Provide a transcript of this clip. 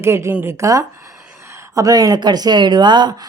ஏற்றின்னு இருக்கா. அப்புறம் எனக்கு கடைசியாக இடுவா.